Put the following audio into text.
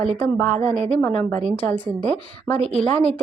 ఫలితం బాధ అనేది మనం భరించాల్సిందే. మరి ఇలా నిత్య.